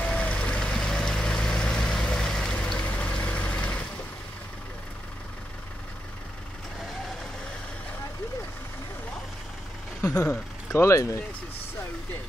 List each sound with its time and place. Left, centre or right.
0.0 s vehicle: centre
10.0 s speech: centre
10.7 s speech: left